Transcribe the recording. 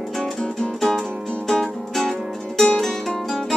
(no speech)